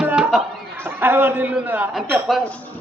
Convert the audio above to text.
అంతే.